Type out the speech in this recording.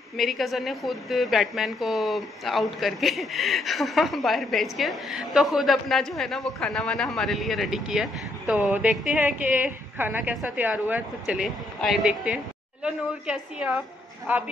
मेरी कज़न ने खुद बैटमैन को आउट करके बाहर भेज के तो ख़ुद अपना जो है ना वो खाना वाना हमारे लिए रेडी किया है। तो देखते हैं कि खाना कैसा तैयार हुआ है, तो चले आए देखते हैं। हेलो नूर, कैसी हैं आप? आप?